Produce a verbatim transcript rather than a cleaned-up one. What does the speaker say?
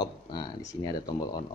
Nah, di sini ada tombol on.